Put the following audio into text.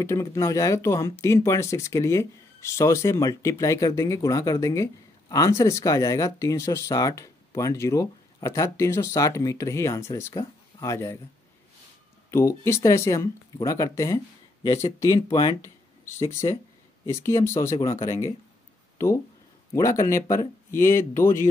Metre में कितना हो जाएगा, तो हम 3.6 के लिए 100 से मल्टीप्लाई कर देंगे, गुणा कर देंगे, आंसर इसका आ जाएगा 360.0, अर्थात 360 मीटर ही आंसर इसका आ जाएगा। तो इस तरह से हम गुणा करते हैं। जैसे 3.6 है, इसकी हम 100 से गुणा करेंगे तो गुणा करने पर ये 2 0।